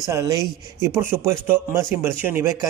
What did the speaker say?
Esa ley y por supuesto más inversión y becas.